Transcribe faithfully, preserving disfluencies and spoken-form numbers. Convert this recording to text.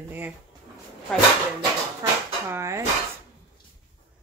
In there. Probably put in the crock pot.